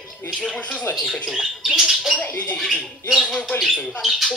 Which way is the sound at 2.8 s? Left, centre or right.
Centre.